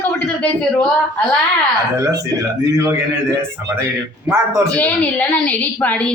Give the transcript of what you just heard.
ಬಿಟ್ಟಿದ್ರು ಗೈಸ್ ಇವ್ರು ಅಲ್ಲ. ಅದೆಲ್ಲ ಸೀನಿಲ್ಲ. ನೀನ್ ಇವಾಗ ಏನ್ ಹೇಳ್ದೆ? ಸಖತ್ತಾಗಿ ಮಾಡಿ ತೋರ್ಸಿ. ಏನಿಲ್ಲ, ನಾನು ಎಡಿಟ್ ಮಾಡಿ.